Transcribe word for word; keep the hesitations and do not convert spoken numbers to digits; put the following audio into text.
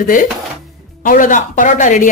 அவ்வளவுதான், பரோட்டா ரெடி.